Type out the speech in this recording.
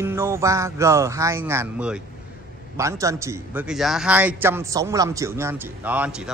Innova G 2010 bán cho anh chị với cái giá 265 triệu nha anh chị. Đó, anh chị.